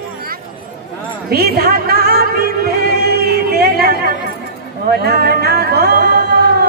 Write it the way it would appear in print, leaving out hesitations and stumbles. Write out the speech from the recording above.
ବିଧାତା ବିନ୍ଧେଇ ଦେଲା କଲା ନାଗ।